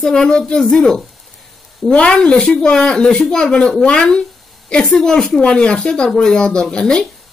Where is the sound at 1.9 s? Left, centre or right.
Left.